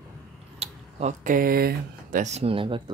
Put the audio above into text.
Oke, tes menembak.